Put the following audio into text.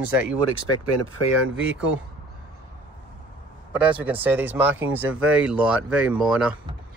That you would expect being a pre-owned vehicle. But as we can see, these markings are very light, very minor.